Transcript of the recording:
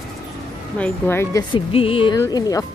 May Guardia Civil. Ini-off.